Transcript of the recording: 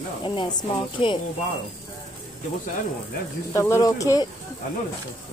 In that small kit. Full bottle. Yeah, what's the other one? That's the little kit. I know that's.